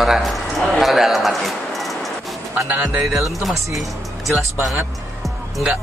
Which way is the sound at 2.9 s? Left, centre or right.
Right.